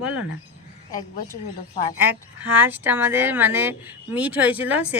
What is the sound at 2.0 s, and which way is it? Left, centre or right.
Speech, centre.